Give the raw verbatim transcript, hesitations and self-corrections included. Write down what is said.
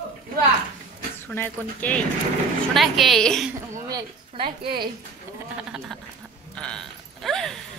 सुना कौन के सुना के मम्मी सुना के।